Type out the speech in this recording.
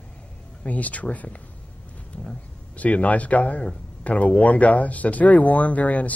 I mean, he's terrific. You know? Is he a nice guy or kind of a warm guy? Very warm, very